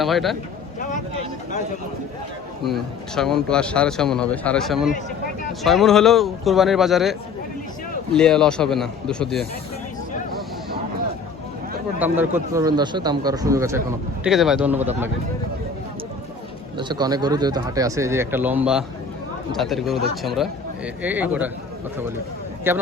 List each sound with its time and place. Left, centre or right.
0.0 s speech: centre
0.8 s vehicle: centre
2.6 s speech: centre
11.9 s speech: centre
16.7 s speech: centre
22.7 s speech: centre